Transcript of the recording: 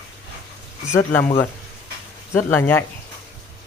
Rất là mượt, rất là nhạy.